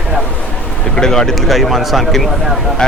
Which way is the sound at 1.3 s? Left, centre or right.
Centre.